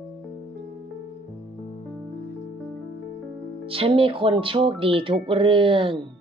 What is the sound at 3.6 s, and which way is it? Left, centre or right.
Speech, right.